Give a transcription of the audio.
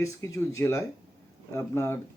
বেশ কিছু জেলায় আপনার।